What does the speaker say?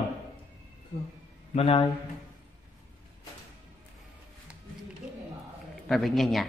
Minh ơi. Rồi phải nghe nhạc.